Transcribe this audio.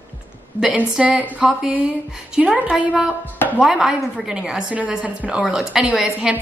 The instant coffee. Do you know what I'm talking about? Why am I even forgetting it as soon as I said it's been overlooked? Anyways, hand